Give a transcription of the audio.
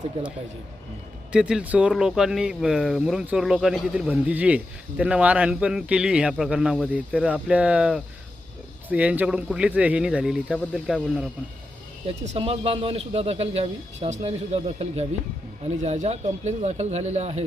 केला पाहिजे. तेथील चोर लोकांनी, मुरुम चोर लोकांनी तेथील भंती जी आहे त्यांना मारहाण पण केली ह्या प्रकरणामध्ये. तर आपल्या यांच्याकडून कुठलीच हे नाही झालेली, त्याबद्दल काय बोलणार आपण? याची समाज बांधवांनी सुद्धा दखल घ्यावी, शासनाने सुद्धा दखल घ्यावी आणि ज्या ज्या कंप्लेंट दाखल झालेल्या आहेत.